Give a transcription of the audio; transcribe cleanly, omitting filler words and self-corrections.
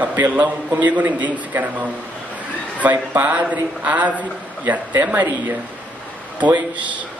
Capelão, comigo ninguém fica na mão. Vai padre, ave e até Maria. Pois.